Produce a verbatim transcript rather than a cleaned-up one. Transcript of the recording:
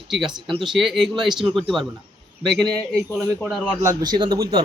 ঠিক আছে, কিন্তু সে এইগুলো এস্টিমেট করতে পারবে না, বা এখানে এই কলমে কটা রড লাগবে সে কিন্তু বলতে পারবে।